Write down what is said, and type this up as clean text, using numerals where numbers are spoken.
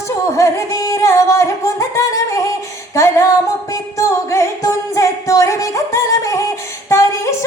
ശുഹർ വീരവാരും കുന്നത്തലമേ കലാമുപ്പിത്തുകൾ തുഞ്ചത്തൊരു മികത്തലമേ. തരീശ.